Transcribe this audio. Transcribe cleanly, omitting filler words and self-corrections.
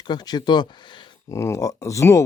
Чи то знову.